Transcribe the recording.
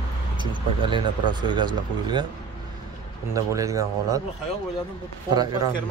Uchinchi поколение простой gazlar qo'yilgan. Bunda bo'ladigan holat. Xayol o'yladim, bu Programma.